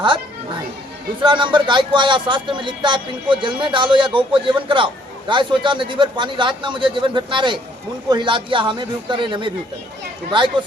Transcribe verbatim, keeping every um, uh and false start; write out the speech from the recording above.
नाही। दूसरा नंबर गाय को आया। शास्त्र में लिखता है, पिंड को जल में डालो या गौ को जेवन कराओ। गाय सोचा, नदी भर पानी रात ना मुझे जेवण भेटणार है। मुंड को हिला दिया, हमें भी उतरे, हमें भी उतरे। तो गाय को।